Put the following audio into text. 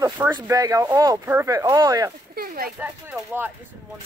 The first bag out. Oh, perfect. Oh, yeah. That's actually a lot just in one.